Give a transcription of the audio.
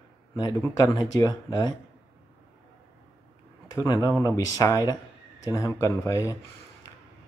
Này, đúng cân hay chưa? Đấy. Thước này nó đang bị sai đó, cho nên không cần phải.